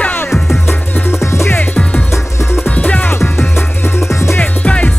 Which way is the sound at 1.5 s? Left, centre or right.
Left.